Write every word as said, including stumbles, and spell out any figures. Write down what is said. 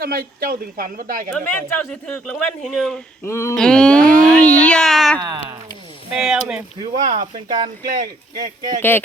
ทำไมเจ้าถึงฝันว่าได้กัน แล้วแม่เจ้าสิถึกรางวัลที่หนึ่ง อืมยา แปลวแม่ ถือว่าเป็นการแก้แก้แก้ แก้